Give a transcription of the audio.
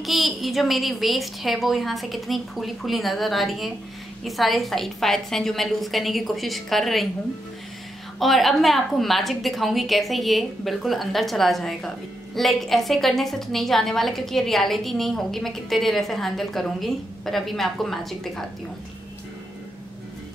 कि ये जो मेरी वेस्ट है वो यहाँ से कितनी फूली फूली नज़र आ रही है। ये सारे साइड फैट्स हैं जो मैं लूज़ करने की कोशिश कर रही हूँ। और अब मैं आपको मैजिक दिखाऊंगी कैसे ये बिल्कुल अंदर चला जाएगा। अभी लाइक ऐसे करने से तो नहीं जाने वाला क्योंकि ये रियलिटी नहीं होगी, मैं कितने देर ऐसे हैंडल करूँगी, पर अभी मैं आपको मैजिक दिखाती हूँ।